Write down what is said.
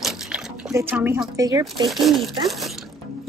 De Tommy Hilfiger, pequeñita.